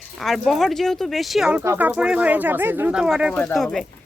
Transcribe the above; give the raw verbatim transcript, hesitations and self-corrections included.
আর বহর যেহেতু বেশি, অল্প কাপড়ে হয়ে যাবে, দ্রুত অর্ডার করতে হবে।